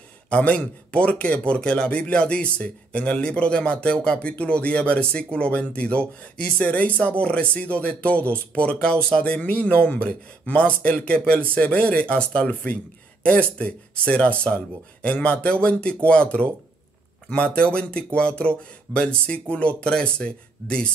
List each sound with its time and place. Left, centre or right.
0.3 s speech: left